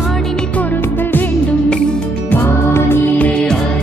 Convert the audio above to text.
நாடினி பொறுத்தல் வேண்டும். வானிலே.